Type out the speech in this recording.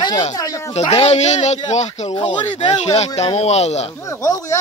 Сан да вийнарг хохкар ву, шек дӀа ма валла.